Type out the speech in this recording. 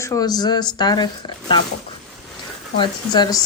З старих тапок. От зараз.